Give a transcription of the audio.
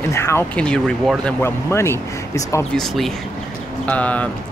And how can you reward them? Well, money is obviously